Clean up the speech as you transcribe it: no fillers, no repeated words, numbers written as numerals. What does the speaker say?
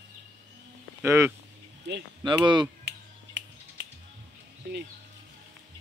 Nabo. Sini.